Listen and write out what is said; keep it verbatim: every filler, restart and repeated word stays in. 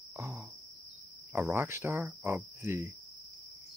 Oh, a rock star of the